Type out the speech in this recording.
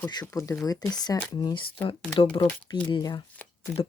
Хочу подивитися місто Добропілля.